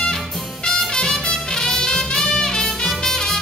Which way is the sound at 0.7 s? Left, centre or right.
Centre.